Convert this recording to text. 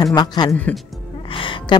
Makan.